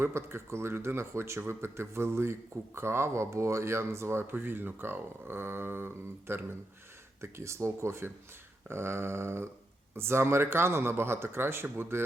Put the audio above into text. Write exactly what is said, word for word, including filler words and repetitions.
Випадках, коли людина хоче випити велику каву, або я називаю повільну каву, е, термін такий slow coffee. Е, За американо набагато краще буде.